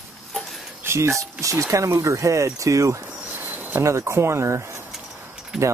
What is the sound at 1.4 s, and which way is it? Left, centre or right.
Speech, right.